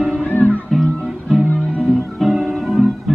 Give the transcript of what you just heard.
(no speech)